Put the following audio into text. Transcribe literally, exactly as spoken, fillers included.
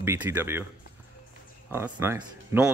B T W. Oh, that's nice. Nolan.